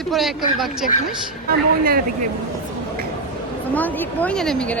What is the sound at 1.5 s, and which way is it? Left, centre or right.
Speech, right.